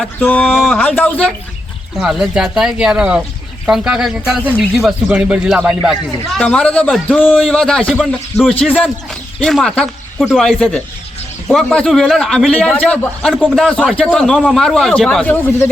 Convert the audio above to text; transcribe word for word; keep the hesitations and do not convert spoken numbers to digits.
તો હાલ જાવું છે. તો હાલ જ જાતા હે કે યાર, કંકા કાકા છે ને, બીજી વસ્તુ ઘણી બધી લાવવાની બાકી છે. તમારે તો બધું એ વાત હાચી, પણ ડોશી છે ને એ માથા કૂટવાળી છે. તે કોક પાછું વેલણ અમે લઈ આવશે અને કોક દાડો સોડશે તો નોમ અમારું આવશે પાછું.